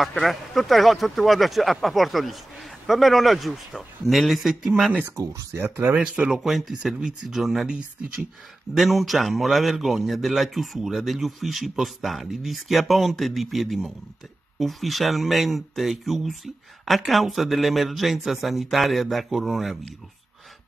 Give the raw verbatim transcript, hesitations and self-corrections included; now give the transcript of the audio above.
Macchina, tutte, tutte quante a, a Porto d'Ischia. Per me non è giusto. Nelle settimane scorse, attraverso eloquenti servizi giornalistici, denunciammo la vergogna della chiusura degli uffici postali di Schiaponte e di Piedimonte, ufficialmente chiusi a causa dell'emergenza sanitaria da coronavirus.